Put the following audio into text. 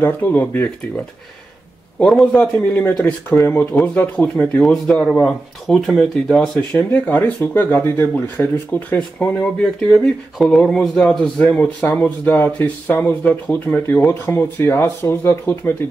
სტანდარტულ ობიექტივად. 50 მმ-ის ქვემოთ 35, 28, 15 და ასე შემდეგ არის უკვე გადიდებული ხედვის კუთხის მქონე ობიექტივები, ხოლო 50 ზემოთ 70, 75, 80, 135.